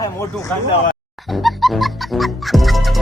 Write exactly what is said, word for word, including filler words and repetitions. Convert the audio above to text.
મોટું ખાંડા.